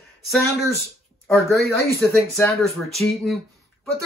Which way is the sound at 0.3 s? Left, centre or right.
Centre.